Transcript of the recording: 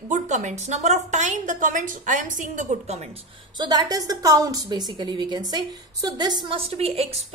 Good comments, number of time the comments, I am seeing the good comments. So that is the counts basically we can say. So this must be expressed.